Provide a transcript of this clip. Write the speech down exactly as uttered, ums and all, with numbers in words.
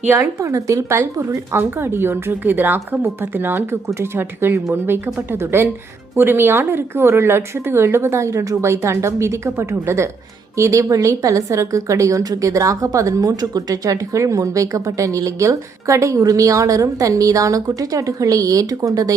யாழ்ப்பாணத்தில் பல்பொருள் அங்காடியொன்றுக்கு எதிராக முப்பத்தி நான்கு குற்றச்சாட்டுகள் முன்வைக்கப்பட்டதுடன் உரிமையாளருக்கு ஒரு லட்சத்து எழுபதாயிரம் ரூபாய் தண்டம் விதிக்கப்பட்டுள்ளது. இதேவேளை பலசரக்கு கடையொன்றுக்கு எதிராக பதிமூன்று குற்றச்சாட்டுகள் முன்வைக்கப்பட்ட நிலையில் கடை உரிமையாளரும் தன் மீதான குற்றச்சாட்டுகளை ஏற்றுக்கொண்டதை.